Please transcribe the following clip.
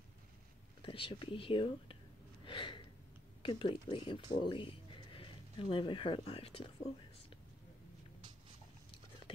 That she'll be healed completely and fully and living her life to the fullest. So.